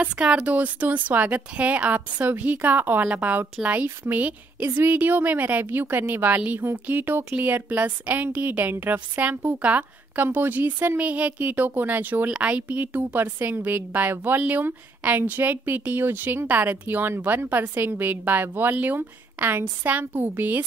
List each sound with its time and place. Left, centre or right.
0.0 s a woman's voice: centre